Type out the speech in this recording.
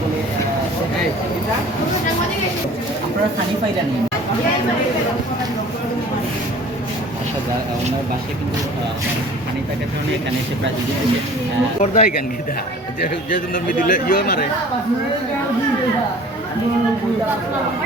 আপনারা খানি পাইরা নি? ওনার বাসায় কিন্তু খানি থাকার কারণে এখানে এসে প্রায় 2 দিন থেকে পর্দায় গান গীতা যে সুন্দর মিডিলে ইয়ে মারে।